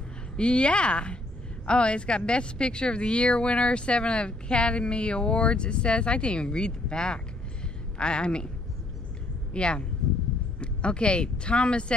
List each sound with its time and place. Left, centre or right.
0.4 s speech: left
9.5 s speech: left